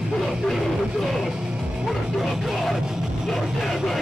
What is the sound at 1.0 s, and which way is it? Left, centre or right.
Music, centre.